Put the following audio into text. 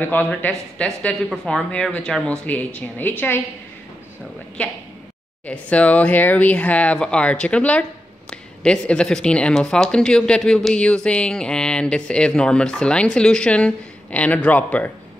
Because the tests that we perform here, which are mostly HA and HI. So like, yeah. Okay, so here we have our chicken blood. This is a 15 ml Falcon tube that we'll be using, and this is normal saline solution and a dropper.